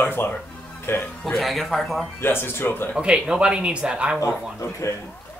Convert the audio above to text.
Fire flower. Okay. Well, can I get a fire flower? Yes, there's two up there. Okay, nobody needs that. I want one. Okay.